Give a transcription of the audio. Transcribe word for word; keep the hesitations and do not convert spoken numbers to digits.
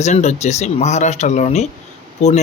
Present వచ్చేసి మహారాష్ట్రలోని పూణే.